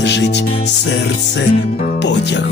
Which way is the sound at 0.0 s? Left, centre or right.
Left.